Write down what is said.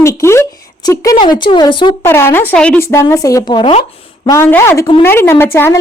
இன்னைக்கு சிக்கனை வச்சு ஒரு சூப்பரான சைடிஷ் தாங்க செய்ய போகிறோம். வாங்க, அதுக்கு முன்னாடி நம்ம சேனல்.